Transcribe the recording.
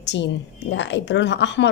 التين، لا يبقى لونها أحمر.